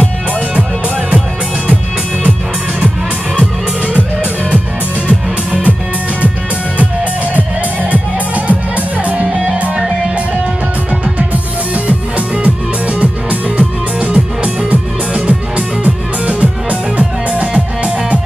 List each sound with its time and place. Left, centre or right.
3.8 s music: right
7.9 s music: right
12.4 s music: right